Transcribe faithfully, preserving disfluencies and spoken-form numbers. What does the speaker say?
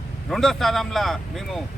రెండో స్థానంలో మేము.